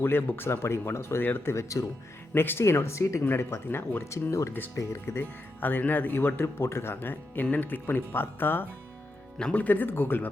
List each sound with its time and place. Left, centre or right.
0.0 s speech: left
1.5 s speech: left
2.3 s speech: left
9.4 s speech: centre